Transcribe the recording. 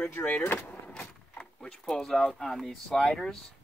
Refrigerator, which pulls out on these sliders.